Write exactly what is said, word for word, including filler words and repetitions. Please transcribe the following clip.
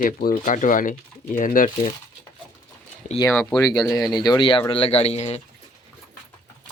છે પૂરું કાઢવાની, એ અંદર છે, એ એમાં પૂરી ગયેલી. એની જોડી આપણે લગાડીએ.